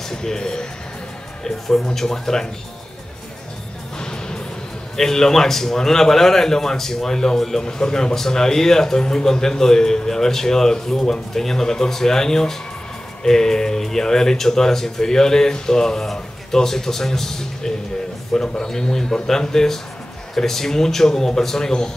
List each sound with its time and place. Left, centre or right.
0.1 s speech: centre
4.0 s music: centre
4.9 s speech: centre